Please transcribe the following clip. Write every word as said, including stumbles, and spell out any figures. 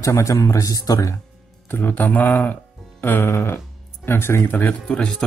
Macam-macam resistor ya, terutama eh, yang sering kita lihat itu resistor.